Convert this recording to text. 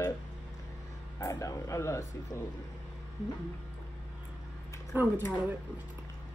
I don't. I love seafood. I don't get tired of it.